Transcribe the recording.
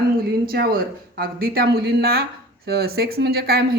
मुलींच्यावर अगदी त्या मुलींना सेक्स म्हणजे काय माहिती.